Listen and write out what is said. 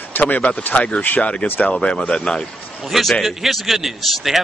Tell me about the Tigers' shot against Alabama that night. Well, here's the good news. They have.